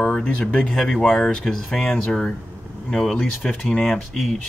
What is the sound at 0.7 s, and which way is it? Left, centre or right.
Speech, centre.